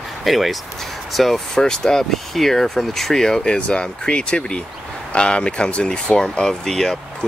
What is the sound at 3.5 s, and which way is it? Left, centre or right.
Speech, left.